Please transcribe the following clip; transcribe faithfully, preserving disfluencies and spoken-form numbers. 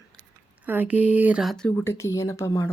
ಹಾಗೇ ರಾತ್ರಿ ಊಟಕ್ಕೆ ಏನಪ್ಪ ಮಾಡೋದು?